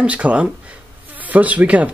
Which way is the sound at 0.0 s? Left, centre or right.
Centre.